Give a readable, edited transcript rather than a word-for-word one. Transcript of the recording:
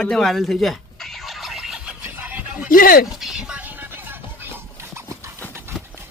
Viral થઈ જાય. એ.